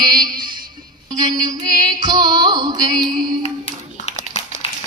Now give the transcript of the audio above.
आंगन में खो गई।